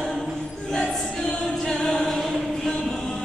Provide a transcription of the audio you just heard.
Let's go down, come on.